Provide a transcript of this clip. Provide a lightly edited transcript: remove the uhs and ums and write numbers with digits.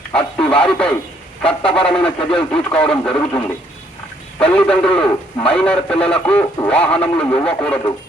అట్టి వారిపై చట్టపరమైన చర్యలు తీసుకోవడం జరుగుతుంది. తల్లిదండ్రులు మైనర్ పిల్లలకు వాహనములు ఇవ్వకూడదు.